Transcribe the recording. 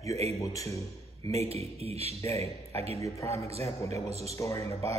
You're able to make it each day. I give you a prime example. There was a story in the Bible.